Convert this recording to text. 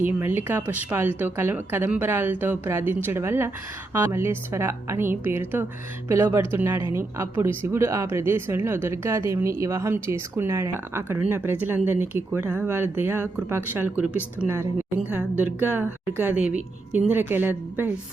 మల్లికా పుష్పాలతో కదంబరాలతో ప్రార్థించడం వల్ల ఆ మల్లేశ్వర అని పేరుతో పిలువబడుతున్నాడని, అప్పుడు శివుడు ఆ ప్రదేశంలో దుర్గాదేవిని వివాహం చేసుకున్నాడని, అక్కడున్న ప్రజలందరికీ కూడా వారి దయా కృపాక్షాలు కురిపిస్తున్నారని. ఇంకా దుర్గాదేవి ఇంద్రకీలాద్రిపై.